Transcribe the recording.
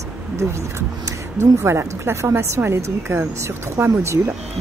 de vivre. Donc voilà, donc la formation elle est donc sur 3 modules.